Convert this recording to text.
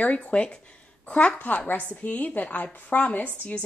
Very quick crock pot recipe that I promised using.